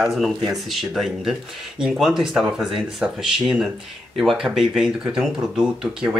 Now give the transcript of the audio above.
Caso não tenha assistido ainda. Enquanto eu estava fazendo essa faxina, eu acabei vendo que eu tenho um produto que eu